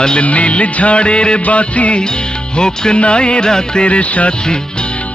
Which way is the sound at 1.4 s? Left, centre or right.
Left.